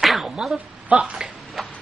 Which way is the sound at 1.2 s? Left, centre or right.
Centre.